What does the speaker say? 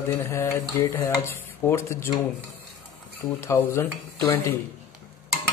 दिन है, डेट है आज 4 जून 2020।